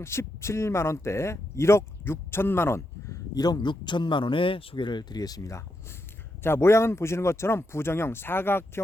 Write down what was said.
17만원대 1억 6천만원, 1억 6천만원에 소개를 드리겠습니다. 자, 모양은 보시는 것처럼 부정형 사각형.